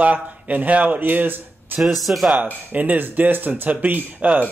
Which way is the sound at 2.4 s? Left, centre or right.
Right.